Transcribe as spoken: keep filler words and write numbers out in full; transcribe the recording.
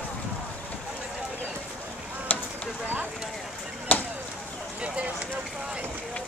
The rat? But there's no prize.